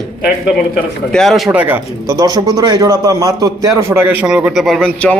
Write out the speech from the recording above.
একদম হলো 1300 টাকা। 1300 টাকা। তো দর্শক বন্ধুরা, এই জোড়া আপনারা মাত্র 1300 টাকায় সংগ্রহ করতে পারবেন।